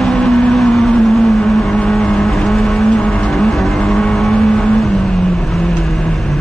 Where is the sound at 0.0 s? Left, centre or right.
Centre.